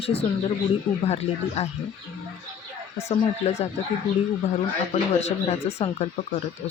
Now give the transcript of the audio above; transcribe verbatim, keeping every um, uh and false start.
अशी सुंदर गुढी उभारलेली आहे. असं म्हटलं जातं की गुढी उभारून आपण वर्षभराचा संकल्प करत असतो.